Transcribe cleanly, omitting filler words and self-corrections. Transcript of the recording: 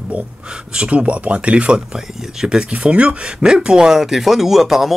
Bon, surtout pour un téléphone. Après, il y a des GPS qui font mieux, mais pour un téléphone où apparemment